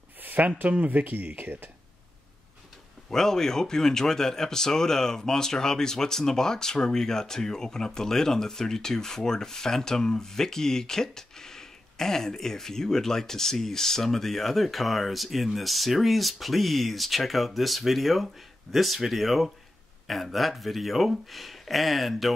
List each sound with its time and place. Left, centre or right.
0.2 s a sound: right
0.6 s speech: right
3.1 s speech: centre